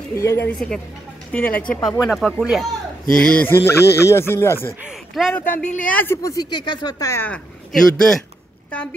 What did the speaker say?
Y ella dice que tiene la chepa buena para culiar. Y ella sí le hace. Claro, también le hace, pues sí, que caso está. ¿Y usted? También.